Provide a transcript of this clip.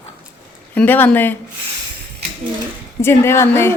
എന്തേ വന്നേ? ഇജ്ജ് എന്തേ വന്നേ?